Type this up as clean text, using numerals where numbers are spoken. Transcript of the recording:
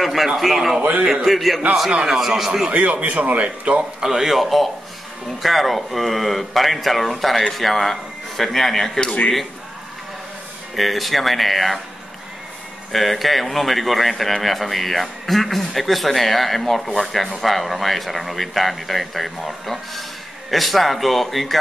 Martino e per gli aguzzini nazisti? No, io mi sono letto, allora io ho un caro parente alla lontana che si chiama Ferniani, anche lui, sì. Si chiama Enea, che è un nome ricorrente nella mia famiglia, e questo Enea è morto qualche anno fa, oramai saranno 20 anni, 30 che è morto, è stato